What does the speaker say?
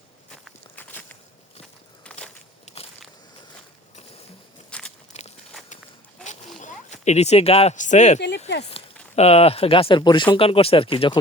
এটি হচ্ছে গাছের পরিসংখ্যান করছে আর কি, যখন।